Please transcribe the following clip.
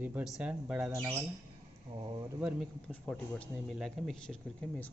River sand बड़ा दाना वाला और वर्मी कंपोस्ट 40% मिला के मिक्सचर करके मैं इसको।